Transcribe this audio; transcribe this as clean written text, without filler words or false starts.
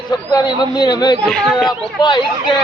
છોકરાની મમ્મી ને મેં છોકરા પપ્પા હિસકે.